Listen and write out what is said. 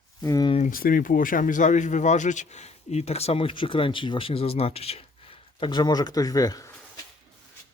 Z tymi półosiami zawieźć, wyważyć i tak samo ich przykręcić, właśnie zaznaczyć. Także może ktoś wie.